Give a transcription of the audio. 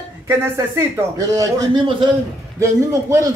Que necesito. Pero de aquí mismo sale, del mismo cuero.